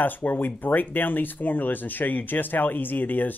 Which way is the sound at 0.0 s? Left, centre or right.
Left.